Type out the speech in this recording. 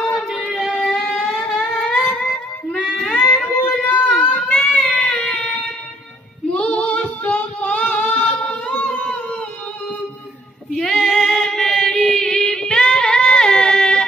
है, मैं गुलाम मुस्तफ़ा हूँ, ये मेरी।